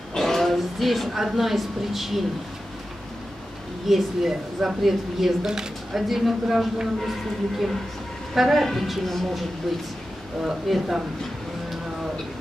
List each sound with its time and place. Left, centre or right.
0.1 s speech: centre
3.8 s speech: centre
10.4 s speech: centre